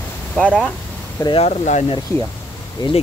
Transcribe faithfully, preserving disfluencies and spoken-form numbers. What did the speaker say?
Para crear la energía eléctrica.